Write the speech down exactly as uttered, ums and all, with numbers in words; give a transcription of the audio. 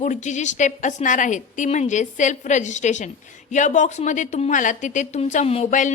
पुढची जी स्टेप असणार आहे ती म्हणजे सेल्फ रजिस्ट्रेशन. या बॉक्समध्ये तुम्हाला तिथे तुमचा मोबाईल.